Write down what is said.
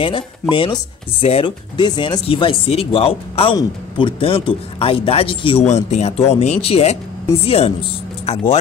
Menos 0 dezenas, que vai ser igual a 1. Portanto, a idade que Juan tem atualmente é 15 anos. Agora,